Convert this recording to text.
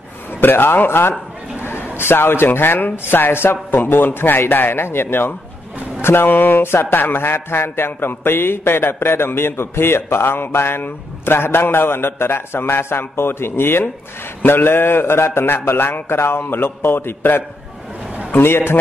ព្រះអង្គអត់សោយចង្ហាន់49ថ្ងៃដែរណាញាតិញោម។ ក្នុងសតមហាដ្ឋានទាំង7 ពេលដែលព្រះដ៏មានពភាព្រះអង្គបានត្រាស់ដឹងនៅអនុត្តរសម្មាសម្ពោធិញ្ញាណនៅលើរតនបល្ល័ង្កក្រោមម្លប់ពោធិព្រឹក្សនា